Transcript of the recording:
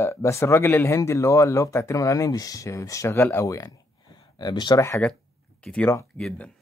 بس الراجل الهندي اللي هو بتاع الترم الأولاني مش شغال قوي يعني، بيشرح حاجات كتيرة جدا.